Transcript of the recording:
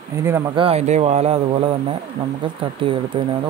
ഇനി നമുക്ക് അതിന്റെ വാല അതുപോലെ തന്നെ നമുക്ക് കട്ട് ചെയ്തെടുത്തതിനകത്ത്.